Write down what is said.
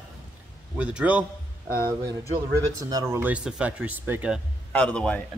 With a drill, we're going to drill the rivets and that'll release the factory speaker out of the way.